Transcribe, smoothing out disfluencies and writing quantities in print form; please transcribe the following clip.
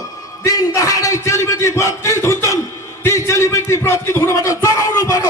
दिन दहाडै चेलीबेटी बलात्कृत हुन्छन्, ती चेलीबेटी बलात्कृत हुनबाट जोगाउनु पर्यो।